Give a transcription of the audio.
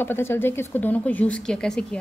पता चल जाए कि इसको दोनों को यूज़ किया कैसे किया।